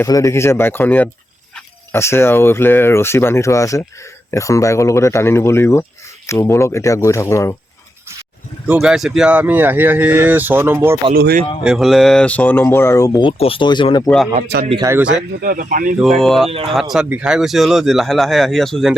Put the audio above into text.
এইফালে দেখিছে বাইকখন ইয়াত আছে আৰু এইফালে ৰছী বান্ধি থোৱা আছে। এখন বাইকৰ লগতে টানি নিব লাগিব। তো ব'লক, এতিয়া গৈ থাকোঁ আৰু। তো গাইছ, এতিয়া আমি আহি আহি 6 নম্বৰ পালোহি। এইফালে 6 নম্বৰ আৰু বহুত কষ্ট হৈছে, মানে পূৰা হাত চাত বিষাই গৈছে। তো হাত চাত বিষাই গৈছে হ'লেও যে লাহে লাহে আহি আছোঁ যেন।